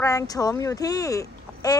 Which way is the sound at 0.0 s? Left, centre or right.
Centre.